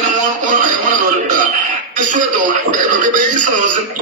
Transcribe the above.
Wọ́n lọ dà. Swear to ẹ̀rọ kẹ́kẹ́ yín sọ̀rọ̀ sí.